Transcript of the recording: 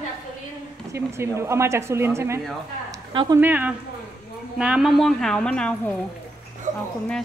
ชิมชิมดูเอามาจากสุรินทร์ใช่ไหม เอาคุณแม่เอา น้ำมะม่วงหาวมะนาวโห เอาคุณแม่